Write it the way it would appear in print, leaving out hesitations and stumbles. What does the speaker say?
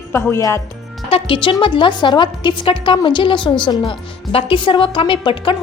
पाहूयात. आता किचनमधलं सर्वात किचकट काम म्हणजे लसूण सोलणं. बाकी सर्व कामे पटकन.